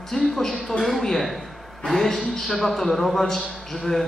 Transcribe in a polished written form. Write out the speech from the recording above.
Tylko się toleruje, jeśli trzeba tolerować, żeby